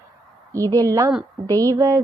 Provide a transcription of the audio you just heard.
இதெல்லாம் தெய்வ.